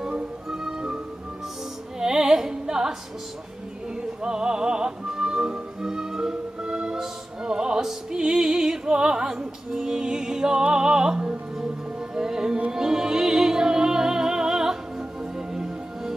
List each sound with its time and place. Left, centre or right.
0.0 s music: centre
2.0 s music: centre
4.2 s music: centre